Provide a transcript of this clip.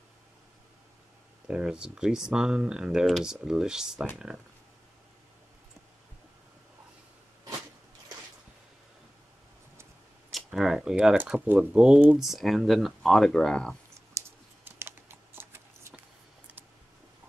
There's Griezmann and there's Lichtsteiner. All right, we got a couple of golds and an autograph.